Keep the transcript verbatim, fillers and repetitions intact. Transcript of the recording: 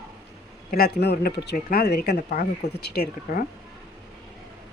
எல்லாத்தையுமே உருண்டை பிடிச்சி வைக்கலாம். அது வரைக்கும் அந்த பாகு கொதிச்சுட்டே இருக்கட்டும்.